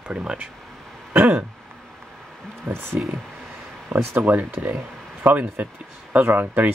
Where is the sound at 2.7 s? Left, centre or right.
Right.